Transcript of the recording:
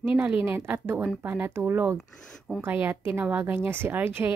Ni Lynette at doon pa natulog. Kung kaya tinawagan niya si RJ.